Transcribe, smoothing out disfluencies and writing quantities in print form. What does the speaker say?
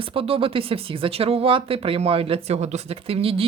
Сподобатися, всіх зачарувати, приймають для цього досить активні дії.